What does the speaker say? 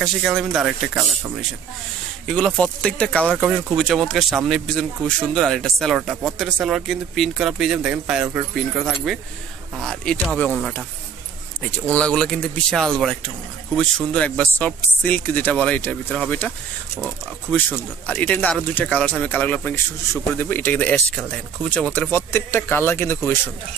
আকাশি কালার কিন্তু আরেকটা কালার কম্বিনেশন। এগুলো প্রত্যেকটা কালার কম্বিনেশন খুবই চমৎকার, সামনে পিছন খুবই সুন্দর। আর এটা সালোয়ারটা, প্রত্যেকটা সালোয়ার কিন্তু প্রিন্ট করা পেয়ে যাবেন, দেখেন পায়ের উপরে প্রিন্ট করা থাকবে। আর এটা হবে ওড়নাটা, এই যে ওড়নাগুলো কিন্তু বিশাল বড় একটা ওড়না, খুবই সুন্দর, একবার সফট সিল্ক যেটা বলে এটার ভিতরে হবে এটা, খুবই সুন্দর। আর এটা কিন্তু আরো দুইটা কালার, আমি কালারগুলো আপনাকে শো করে দেবো। এটা কিন্তু অ্যাশ কালার, দেখেন খুবই চমৎকার, প্রত্যেকটা কালার কিন্তু খুবই সুন্দর।